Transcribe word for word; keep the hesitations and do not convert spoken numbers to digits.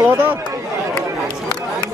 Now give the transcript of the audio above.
Oder?